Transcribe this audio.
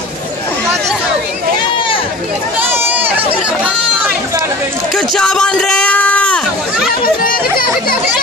Good job, Andrea!